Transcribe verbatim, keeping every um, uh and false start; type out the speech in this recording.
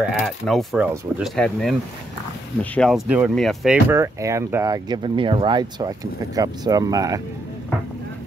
At No Frills. We're just heading in. Michelle's doing me a favor and uh, giving me a ride so I can pick up some uh,